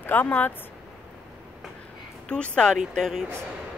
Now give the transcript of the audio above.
Կամաց։ Դուրս արի տեղից։